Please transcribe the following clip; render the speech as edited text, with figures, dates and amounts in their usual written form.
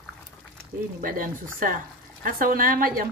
Hii ni baada ya nusu saa. Sasa una haya maji.